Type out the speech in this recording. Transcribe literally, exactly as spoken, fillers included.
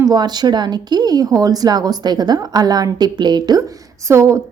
వార్చడానికి holes లాగా వస్తాయి కదా, అలాంటి ప్లేట్. సో.